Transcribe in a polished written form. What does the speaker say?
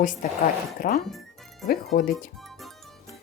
Ось така ікра виходить.